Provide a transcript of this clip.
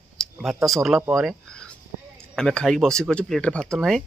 ଭାତ ସରିଲା ପରେ ଆମେ ଖାଇକି ବସିକି ଅଛୁ, ପ୍ଲେଟ୍ରେ ଭାତ ନାହିଁ।